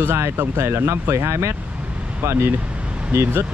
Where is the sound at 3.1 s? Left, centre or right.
Right.